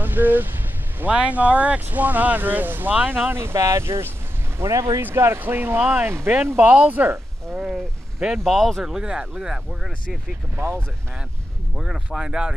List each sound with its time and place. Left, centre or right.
0.0 s vehicle: right
1.1 s speech: right
3.3 s speech: right
3.5 s speech: right
5.1 s speech: right
5.4 s speech: right
6.0 s speech: right
6.6 s speech: right
7.5 s a sound: centre
8.5 s speech: centre
8.8 s speech: centre
10.5 s speech: right
11.7 s speech: centre